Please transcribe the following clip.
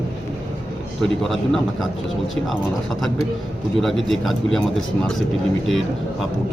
তৈরি করার জন্য আমরা কাজ চলছি। আমার আশা থাকবে পুজোর আগে যে কাজগুলি আমাদের smart city limited বা।